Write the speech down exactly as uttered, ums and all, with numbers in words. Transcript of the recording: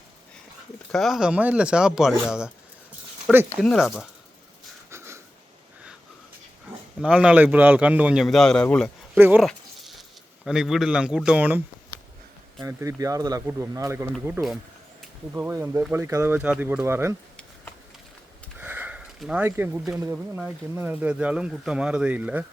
காகமா இல்லை சாப்பாடு ஏதாவது? அப்படியே என்னடாப்பா நாலு நாள் இப்படி ஆள் கண்டு கொஞ்சம் இதாகிறார் போல. அப்படியே ஓடுறா. அன்றைக்கி வீடு எல்லாம் கூட்டம் வேணும். எனக்கு திருப்பி ஆறுதலாக கூட்டுவோம், நாளை குழம்பி கூட்டுவோம். இப்போ போய் அந்த வழி கதவை சாத்தி போட்டு வரேன். நாய்க்கு என் குட்டி வந்து கேட்பீங்க, நாய்க்கு என்ன நடந்து வச்சாலும் குட்டம் மாறதே இல்லை.